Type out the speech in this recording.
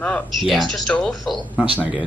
Much. Yeah. It's just awful. That's no good.